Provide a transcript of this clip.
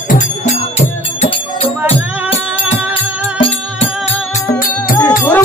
కుమారా.